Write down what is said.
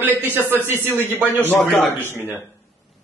Блять, ты сейчас со всей силы ебанешь и Ну, а как? Вырубишь меня.